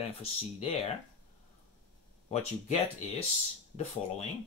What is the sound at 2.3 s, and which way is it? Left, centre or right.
Speech, centre.